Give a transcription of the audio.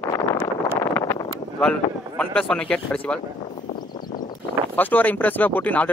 பால் 1+1 wicket. கடைசி பால். First over இம்ப்ரெசிவாக போட்டு 4.